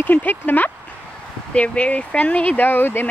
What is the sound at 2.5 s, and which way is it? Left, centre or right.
Speech, left.